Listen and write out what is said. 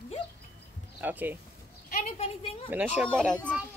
Yep. Okay. And if anything, I'm not sure about that.